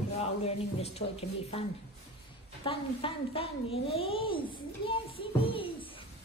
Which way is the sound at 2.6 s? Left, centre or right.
Left.